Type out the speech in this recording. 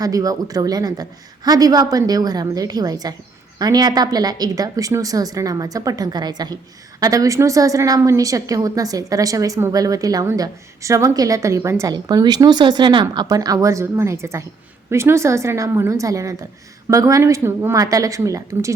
हा दिवा उतरवल्यानंतर हा दिवा आपण देवघरामध्ये ठेवायचा आहे आणि आता आपल्याला एकदा विष्णू सहस्रनामाचं पठण करायचं आहे. आता विष्णू सहस्रनाम म्हणणे शक्य होत नसेल तर अशा वेळेस मोबाईलवरती लावून द्या, श्रवण केलं तरी पण चालेल, पण विष्णू सहस्रनाम आपण आवर्जून म्हणायचंच आहे. विष्णू सहस्रनाम म्हणून झाल्यानंतर भगवान विष्णू व माता लक्ष्मीला तुमची